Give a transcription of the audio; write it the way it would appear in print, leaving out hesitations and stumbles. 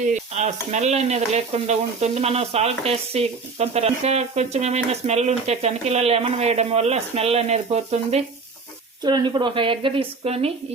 ఆ స్మెల్ అనేది లేకుండా ఉంటుంది. మనం సాల్ట్ వేసి కొంత ఇంకా కొంచెం ఏమైనా స్మెల్ ఉంటే కనుక ఇలా లెమన్ వేయడం వల్ల స్మెల్ అనేది పోతుంది. చూడండి, ఇప్పుడు ఒక ఎగ్ తీసుకొని.